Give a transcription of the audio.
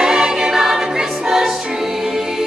Hanging on the Christmas tree.